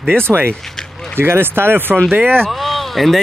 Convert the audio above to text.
This way. You got to start it from there, and then.